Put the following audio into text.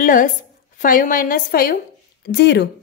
Plus 5 minus 5 0.